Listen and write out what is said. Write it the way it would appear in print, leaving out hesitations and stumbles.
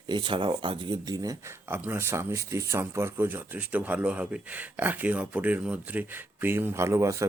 এছাড়াও আজকের দিনে আপনার স্বামী স্ত্রীর সম্পর্ক যথেষ্ট ভালো হবে, একে অপরের মধ্যে প্রেম ভালোবাসা।